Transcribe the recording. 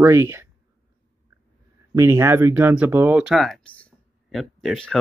Meaning have your guns up at all times. Yep, there's